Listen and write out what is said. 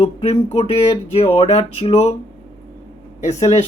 Supreme কোর্টের যে order ছিল SLS।